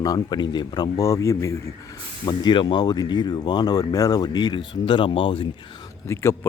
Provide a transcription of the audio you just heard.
நான் பணிந்தேன் பிரம்பாவிய மேவி. மந்திரமாவது நீரு, வானவர் மேலவர் நீரு, சுந்தரமாவது நீர், துதிக்கப்ப.